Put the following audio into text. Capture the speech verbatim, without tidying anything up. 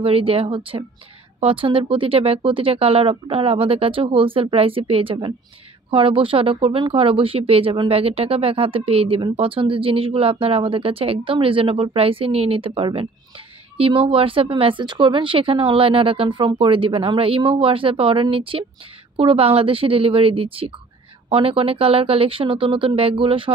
দেওয়া হচ্ছে। পছন্দের প্রতিটা ব্যাগ, প্রতিটা কালার আপনারা আমাদের কাছে হোলসেল প্রাইসে পেয়ে যাবেন। ঘরে বসে অর্ডার করবেন, ঘরে বসেই পেয়ে যাবেন। ব্যাগের টাকা ব্যাগ হাতে পেয়ে দেবেন। পছন্দের জিনিসগুলো আপনারা আমাদের কাছে একদম রিজনেবল প্রাইসে নিয়ে নিতে পারবেন। ইমো হোয়াটসঅ্যাপে মেসেজ করবেন, সেখানে online order confirm করে দিবেন। আমরা ইমো হোয়াটসঅ্যাপে অর্ডার নিচ্ছি, পুরো বাংলাদেশে ডেলিভারি দিচ্ছি। অনেক অনেক কালার কালেকশন, নতুন নতুন ব্যাগগুলো।